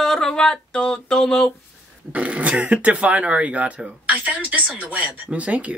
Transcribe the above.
Arigato domo. Define arigato. I found this on the web. I mean, thank you.